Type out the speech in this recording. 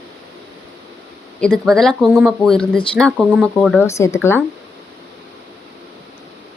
இதுக்கு பதிலாக குங்குமப்பூ இருந்துச்சுன்னா குங்குமப்பூ சேர்த்துக்கலாம்.